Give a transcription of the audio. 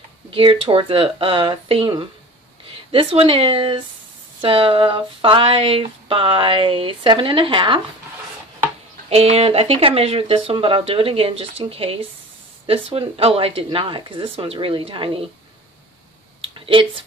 geared towards a theme. This one is 5 by 7.5. And I think I measured this one, but I'll do it again just in case. This one, oh, I did not, because this one's really tiny. It's